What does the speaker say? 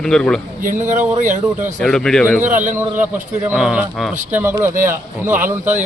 ಹೆಣ್ಗರುಗಳು? ಹೆಣ್ಣುಗರ ಊರು ಎರಡು ಊಟ. ಎರಡು medium. ಹೆಣ್ಣುಗರ ಅಲ್ಲೇ ನೋಡಿದ್ರಲ್ಲ, ಫಸ್ಟ್ ವಿಡಿಯೋ ಮಾಡಿದ್ರಲ್ಲ, ಫಸ್ಟ್ನೇ ಮಗಳು ಅದೇ. ಇನ್ನೂ ಹಾಲು ಉಣ್ತದೆ.